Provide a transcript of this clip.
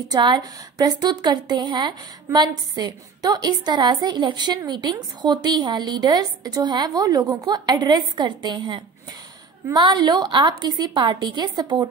विचार प्रस्तुत करते हैं मंच से। तो इस तरह से इलेक्शन मीटिंग्स होती हैं, लीडर्स जो हैं वो लोगों को एड्रेस करते हैं। मान लो आप किसी पार्टी के सपोर्टर।